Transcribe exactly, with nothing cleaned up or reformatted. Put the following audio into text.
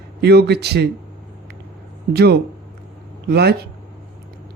યોગ છે. જો લાઈફ.